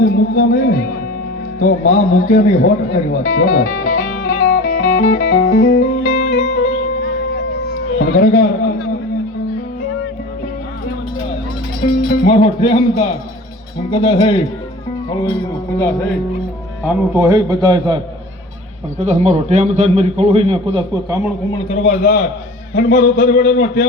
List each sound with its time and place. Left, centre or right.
0.0 s a man's voice: left
8.1 s a sound: left
11.8 s speech: centre
16.8 s a man's voice: centre
21.8 s a man's voice: left